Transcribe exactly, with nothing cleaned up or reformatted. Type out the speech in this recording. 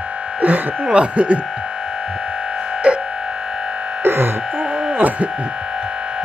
Like.